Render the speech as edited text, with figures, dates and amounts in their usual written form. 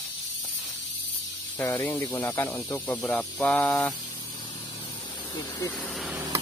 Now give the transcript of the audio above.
Sering digunakan untuk beberapa titik.